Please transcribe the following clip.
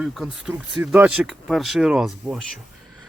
Конструкції датчик перший раз бачу.